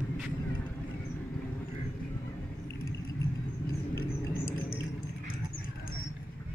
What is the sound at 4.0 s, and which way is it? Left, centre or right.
Rodents, left.